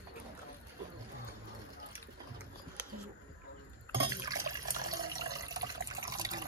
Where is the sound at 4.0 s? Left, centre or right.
Centre.